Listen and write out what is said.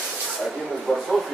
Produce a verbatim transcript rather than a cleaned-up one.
Один из борцов.